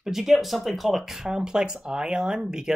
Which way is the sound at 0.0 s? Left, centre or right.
Centre.